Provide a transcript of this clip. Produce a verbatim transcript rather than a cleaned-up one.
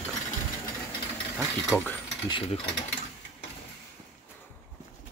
Taki kok mi się wychował.